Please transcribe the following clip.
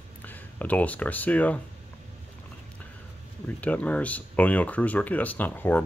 Adolis Garcia. Reid Detmers. Oneil Cruz rookie. That's not horrible.